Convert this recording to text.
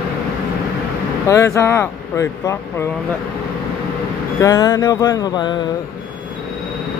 8月3号，瑞邦瑞光队，现在6分所把。